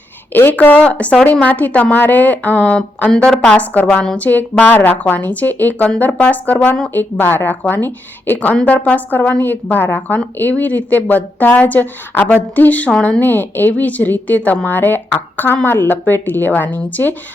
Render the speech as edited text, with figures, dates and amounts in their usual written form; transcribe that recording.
એક સળીમાંથી તમારે અંદર પાસ કરવાનું છે, એક બહાર રાખવાની છે, એક અંદર પાસ કરવાનું, એક બહાર રાખવાની, એક અંદર પાસ કરવાની, એક બહાર રાખવાનું. એવી રીતે બધા જ આ બધી શણને એવી જ રીતે તમારે આખામાં લપેટી લેવાની છે.